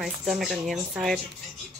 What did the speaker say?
My stomach on the inside.